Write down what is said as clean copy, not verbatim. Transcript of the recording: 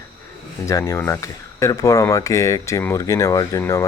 জানি ওনাকে। এরপর আমাকে একটি মুরগি নেওয়ার জন্য।